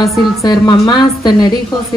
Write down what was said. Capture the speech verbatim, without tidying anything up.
Fácil ser mamás, tener hijos.